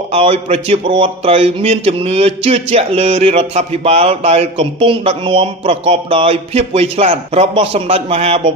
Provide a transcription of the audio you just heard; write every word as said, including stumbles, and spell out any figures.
ឲ្យប្រជាពលរដ្ឋត្រូវមានជំនឿជឿជាក់លើរាជរដ្ឋាភិបាលដែលកំពុងដឹកនាំប្រកបដោយភាពវៃឆ្លាតរបស់សម្ដេចមហាប